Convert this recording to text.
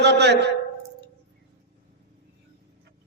जात आहेत.